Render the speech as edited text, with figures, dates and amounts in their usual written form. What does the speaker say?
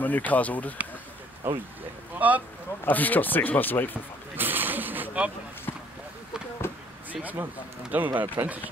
My new car's ordered. Oh yeah. Up. I've just got 6 months to wait for the fucking. Up. 6 months. I'm done with my apprenticeship.